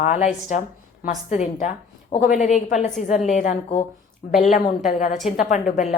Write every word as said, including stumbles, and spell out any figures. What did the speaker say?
ఇష్టం, మస్తు తింటా. ఒకవేళ రేగిపళ్ళ సీజన్ లేదనుకో, బెల్లం ఉంటుంది కదా, చింతపండు బెల్లం.